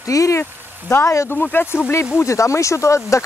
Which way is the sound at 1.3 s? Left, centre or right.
Left.